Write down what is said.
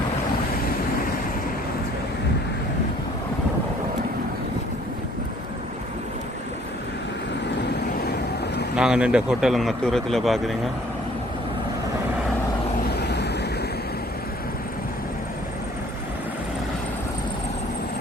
நாங்கள் நின்ற ஹோட்டல் அங்கே தூரத்தில் பார்க்குறீங்க.